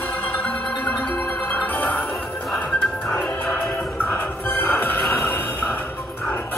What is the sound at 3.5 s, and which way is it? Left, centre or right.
Music, left.